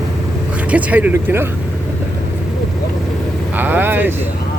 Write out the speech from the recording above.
그렇게 차이를 느끼나? 아이씨.